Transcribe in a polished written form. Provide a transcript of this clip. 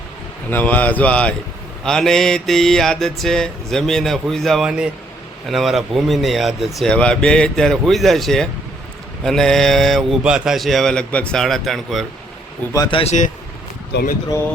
અને જો આને તે આદત છે જમીને સૂઈ જવાની અને અમારા ભૂમિની આદત છે. હવે આ બે અત્યારે સૂઈ જાય છે અને ઊભા થશે હવે લગભગ 3:30 પર ઊભા થશે. તો મિત્રો.